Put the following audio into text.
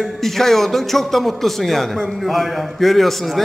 2 ay oldun, çok da mutlusun yani. Memnunum. Görüyorsunuz değil